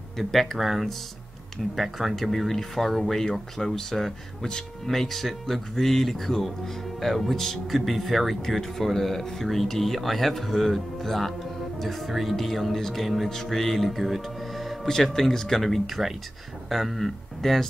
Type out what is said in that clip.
The background can be really far away or closer, which makes it look really cool, which could be very good for the 3D. I have heard that the 3D on this game looks really good, which I think is gonna be great. There's